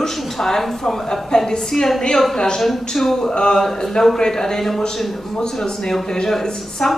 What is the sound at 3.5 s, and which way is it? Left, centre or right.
A woman's voice, centre.